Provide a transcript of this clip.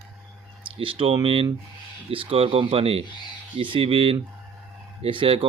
স্টোমিন square company, ইসিবিন ACI.